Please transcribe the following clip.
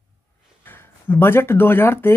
Budget 2023।